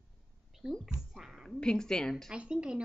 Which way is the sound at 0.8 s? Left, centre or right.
Centre.